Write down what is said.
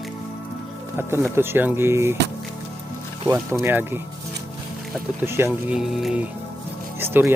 Ato na to siyang gi kuan tong niagi. Ato to siyang gi istorya.